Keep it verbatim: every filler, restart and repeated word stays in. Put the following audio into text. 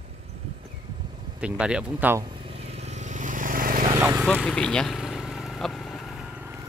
Tỉnh Bà Rịa Vũng Tàu, xã Long Phước quý vị nhé. Ấp.